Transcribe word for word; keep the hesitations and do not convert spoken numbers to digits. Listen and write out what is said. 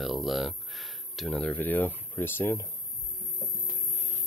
I'll uh, do another video pretty soon.